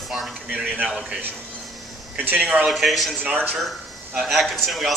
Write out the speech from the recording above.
Farming community in that location. Continuing our locations in Archer, Atkinson, we also